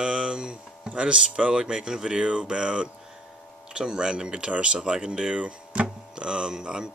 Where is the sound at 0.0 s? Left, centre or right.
Centre.